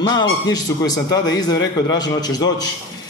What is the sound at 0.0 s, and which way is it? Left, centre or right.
A man's voice, centre.